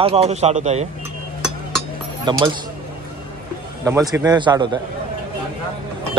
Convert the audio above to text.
भाव से स्टार्ट होता है ये डंबल्स? डंबल्स कितने से स्टार्ट होता है?